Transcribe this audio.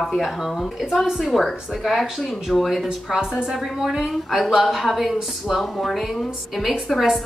Coffee at home. It honestly works. Like, I actually enjoy this process every morning. I love having slow mornings. It makes the rest of